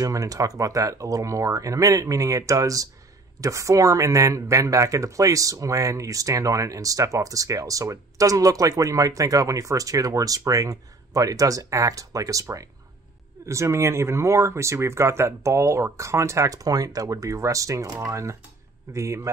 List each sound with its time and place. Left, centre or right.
0.0 s speech: right